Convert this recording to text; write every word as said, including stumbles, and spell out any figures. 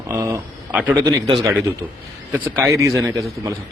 अं, आठवड्यातून एकदाच गाडी धुतो. त्याचं काय रिझन आहे त्याचं तुम्हाला सांगतो.